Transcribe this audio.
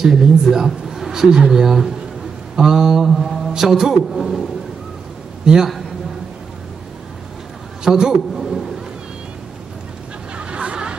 写名字啊，谢谢你啊，啊，小兔，你呀，小兔。